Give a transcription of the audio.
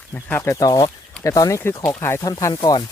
นะครับ แต่ตอนนี้คือขอขายท่อนพันธุ์ก่อน